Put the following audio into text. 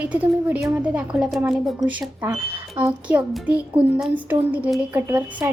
इथे तुम्ही व्हिडिओमध्ये दाखवल्याप्रमाणे बघू शकता की अगदी कुंदन स्टोन दिलेले कटवर्क साडी.